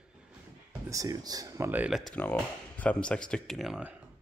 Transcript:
Det ser ut, man lär ju lätt kunna vara 5-6 stycken i den här.